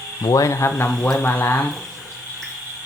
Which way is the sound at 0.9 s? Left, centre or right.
Centre.